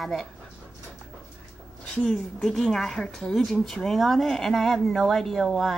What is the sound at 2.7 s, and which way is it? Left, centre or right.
Speech, centre.